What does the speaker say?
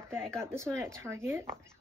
I got this one at Target.